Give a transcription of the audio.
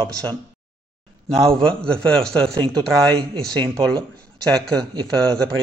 Now the first thing to try is simple. Check if the